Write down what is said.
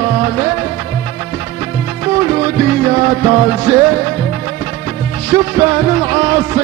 مولودية d'Alger شبان العاصمة.